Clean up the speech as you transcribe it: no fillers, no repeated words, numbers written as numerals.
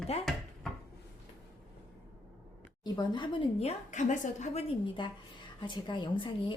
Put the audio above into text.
이번 화분은요, 가마솥 화분입니다. 제가 영상에